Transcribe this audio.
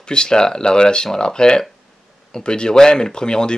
Plus la relation. Alors après, on peut dire ouais, mais le premier rendez-vous.